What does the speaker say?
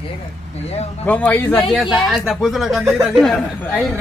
¿Cómo hizo así? Hasta puso los candilitos así. Ahí.